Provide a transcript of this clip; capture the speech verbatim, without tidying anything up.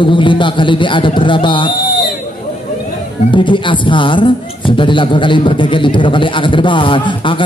Lima kali ini ada bernama Diki Ashar. Sudah dilakukan kali bergeger libero kali akan ke depan, akan.